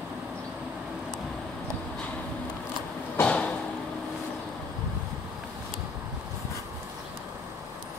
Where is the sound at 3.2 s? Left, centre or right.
Centre.